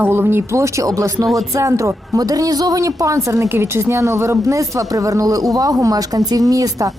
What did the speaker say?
Головній площі обласного центру. Модернізовані панцирники вітчизняного виробництва привернули увагу мешканців міста.